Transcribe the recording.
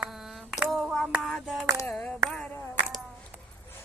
तोवा Madhav Barwa.